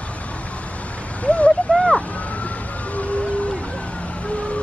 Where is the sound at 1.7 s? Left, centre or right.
Left.